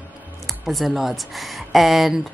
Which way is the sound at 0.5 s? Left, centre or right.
Centre.